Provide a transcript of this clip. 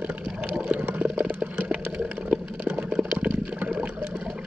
(no speech)